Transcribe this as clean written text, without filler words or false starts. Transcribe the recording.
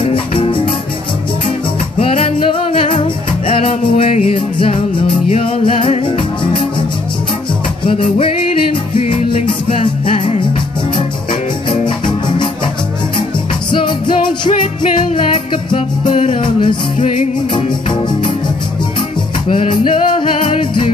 But I know now that I'm weighing down on your line. But the waiting feeling's fine. So don't treat me like a puppet on a string. But I know how to do.